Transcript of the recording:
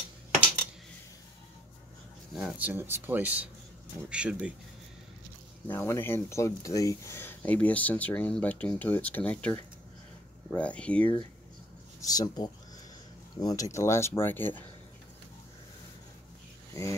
Now it's in its place where it should be. Now I went ahead and plugged the ABS sensor in back into its connector right here. Simple. You want to take the last bracket and